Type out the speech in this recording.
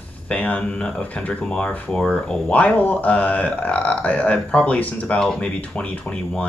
Fan of Kendrick Lamar for a while. I probably since about maybe 2021.